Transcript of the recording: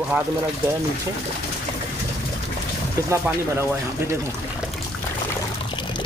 हाथ मेरा गया नीचे, कितना पानी भरा हुआ है यहाँ पे देखो।